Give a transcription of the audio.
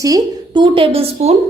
2 table spoon.